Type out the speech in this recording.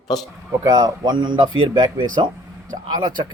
First ఒక 1.5 year back వేసాం. చాలా చక్కగా.